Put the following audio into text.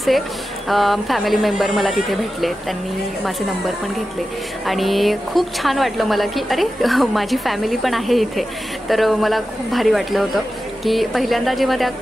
Family member मला तिथे भेटले, त्यांनी माझे नंबर पण घेतले आणि खूप छान वाटलं मला की अरे, माझी फॅमिली पण आहे इथे. तर मला खूप भारी वाटलं होतं की पहिल्यांदा जेव्हा त्या.